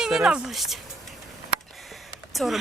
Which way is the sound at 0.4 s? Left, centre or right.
Centre.